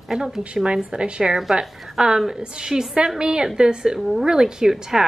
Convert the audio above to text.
I don't think she minds that I share, but she sent me this really cute tag.